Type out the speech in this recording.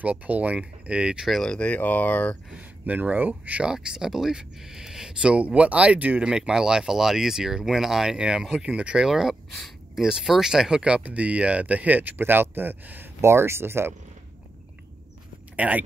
While pulling a trailer. They are Monroe shocks, I believe. So what I do to make my life a lot easier when I am hooking the trailer up is first I hook up the hitch without the bars, and I